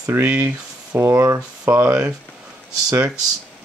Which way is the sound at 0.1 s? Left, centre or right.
Right.